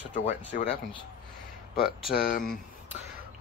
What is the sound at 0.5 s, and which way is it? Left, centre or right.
Speech, left.